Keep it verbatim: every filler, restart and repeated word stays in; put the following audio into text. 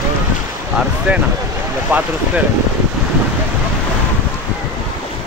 Arsena, de patru stele.